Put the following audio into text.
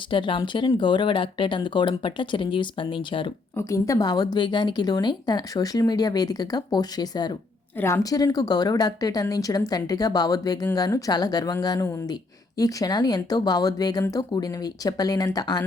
Star Ram Charan గౌరవ doctorate అందుకోవడం పట్ల చిరంజీవి స్పందించారు. ఒకింత భావోద్వేగానికి లోనై తన సోషల్ మీడియా వేదికగా పోస్ట్ చేశారు. రామ్ చరణ్కు గౌరవ డాక్టరేట్ అందించడం తండ్రిగా భావోద్వేగంగానూ, చాలా గర్వంగానూ ఉంది. ఈ క్షణాలు ఎంతో భావోద్వేగంతో కూడినవి. చెప్పలేనంత ఆనందం.